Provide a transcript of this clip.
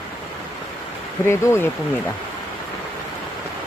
그래도 예쁩니다.